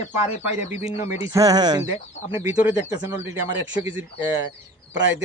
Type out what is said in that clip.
পারে পাইরে বিভিন্ন মেডিসিন দেয়। আপনি ভিতরে দেখতেছেন অলরেডি আমার 100 কেজির প্রায়।